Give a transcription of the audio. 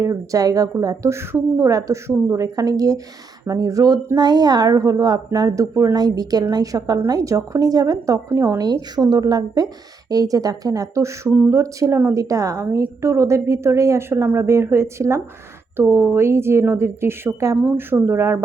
জায়গাগুলো এত সুন্দর, এত সুন্দর। এখানে গিয়ে মানে রোদ নাই, আর হলো আপনার দুপুর নাই, বিকেল নাই, সকাল নাই, যখনই যাবেন তখনই অনেক সুন্দর লাগবে। এই যে দেখেন এত সুন্দর ছিল নদীটা। আমি একটু রোদের ভিতরেই আসলে আমরা বের হয়েছিলাম। তো এই যে নদীর দৃশ্য কেমন সুন্দর। আর।